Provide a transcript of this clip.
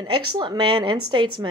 An excellent man and statesman.